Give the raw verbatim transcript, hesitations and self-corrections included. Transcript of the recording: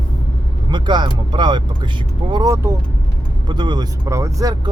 Вмикаємо правий показчик повороту, подивились у праве дзеркало.